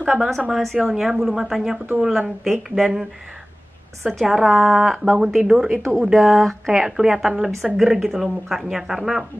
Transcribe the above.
Suka banget sama hasilnya, bulu matanya aku tuh lentik dan secara bangun tidur itu udah kayak kelihatan lebih seger gitu loh mukanya, karena